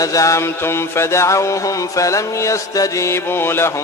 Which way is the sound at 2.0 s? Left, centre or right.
Left.